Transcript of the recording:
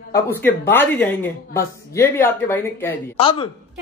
अब उसके बाद ही जाएंगे, बस ये भी आपके भाई ने कह दिया। अब।